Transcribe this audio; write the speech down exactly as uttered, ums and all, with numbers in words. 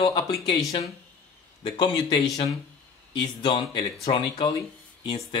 Application, the commutation is done electronically instead.